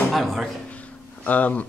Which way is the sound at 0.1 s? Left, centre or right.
Centre.